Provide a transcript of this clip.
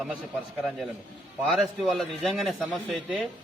సమస్య పరిష్కారం చేయాలని. ఫారెస్ట్ వల్ల నిజంగానే సమస్య అయితే.